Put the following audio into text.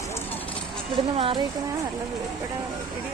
ഇവിടുന്ന് മാറിയിരിക്കുന്നതാണ് നല്ലത്. ഇവിടെ.